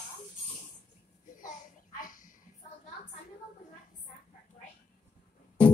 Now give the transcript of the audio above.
Because I so long time ago we were at the sand park, right?